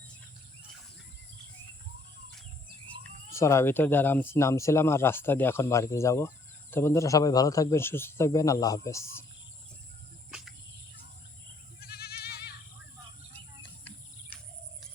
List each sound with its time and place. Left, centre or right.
3.3 s speech: centre
11.8 s goat: left